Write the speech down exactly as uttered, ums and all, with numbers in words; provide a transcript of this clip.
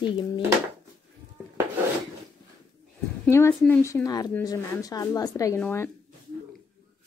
تيجمي نيواس نمشي نهار نجمع ان شاء الله سراق نوان.